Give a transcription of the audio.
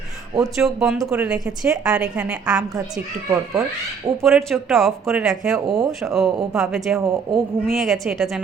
ও চোখ বন্ধ করে রেখেছে আর এখানে আম খাচ্ছে একটু পরপর। উপরের চোখটা অফ করে রাখে ও। ও ভাবে যে ও ঘুমিয়ে গেছে, এটা যেন।